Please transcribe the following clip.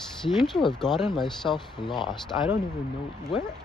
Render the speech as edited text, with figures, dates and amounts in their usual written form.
Seem to have gotten myself lost. I don't even know where.